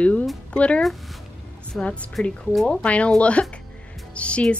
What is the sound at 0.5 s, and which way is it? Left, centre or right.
Speech, left.